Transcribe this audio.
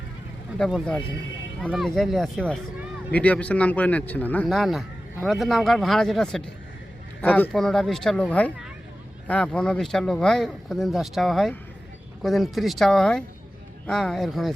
ওটা বলতে পারছি না, আমরা নিয়ে যাই, নিয়ে আসছি বাস। বিডিও অফিসের নাম করে নিচ্ছে না? না। না না, আমরা তো নামকার ভাড়া যেটা সেটা। হ্যাঁ, 15টা 20টা লোক হয়। হ্যাঁ, 15-20টা লোক হয়, কোনদিন 10টাও হয়, কোনদিন 30টাও হয়। হ্যাঁ, এরকমই।